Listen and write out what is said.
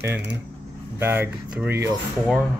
In bag 3 of 4.